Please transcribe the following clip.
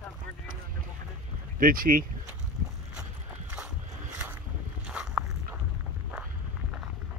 Did she?